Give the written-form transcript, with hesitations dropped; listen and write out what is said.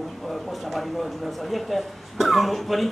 Costea Marinoi, Dumnezeu să-l ierte, domnul Părinte.